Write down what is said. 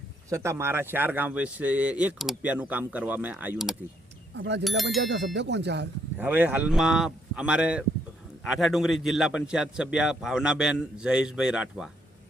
છતાં મારા ચાર ગામ વિશે એક રૂપિયાનું કામ કરવામાં આવ્યું નથી. આપણા જિલ્લા પંચાયતના સભ્ય કોણ છે હાલ? હવે હાલમાં અમારે આઠાડુંગરી જિલ્લા પંચાયત સભ્ય ભાવનાબેન જયેશભાઈ રાઠવા.